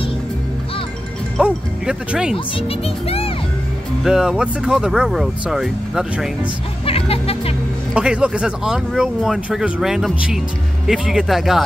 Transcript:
Oh, you got the trains. The, what's it called? The railroad. Sorry, not the trains. Okay, look, it says on reel 1 triggers random cheat if you get that guy.